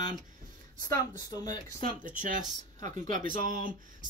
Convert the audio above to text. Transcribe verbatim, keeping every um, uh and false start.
Stamp the stomach, stamp the chest. I can grab his arm.